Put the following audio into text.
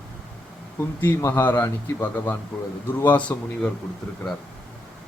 குந்தி மகாராணிக்கு பகவான் துர்வாச முனிவர் கொடுத்திருக்கிறார்.